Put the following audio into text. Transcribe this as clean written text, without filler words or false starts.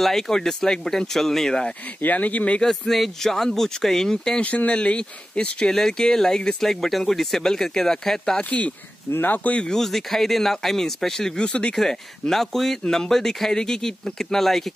Like और dislike button चल नहीं रहा है, यानी कि मेकर्स ने जानबूझकर इंटेंशनली इस ट्रेलर के like dislike button को डिसेबल करके रखा है ताकि ना कोई व्यूज दिखाई दे, ना I mean specially views तो दिख रहे हैं, ना कोई नंबर दिखाई दे कि कितना लाइक है।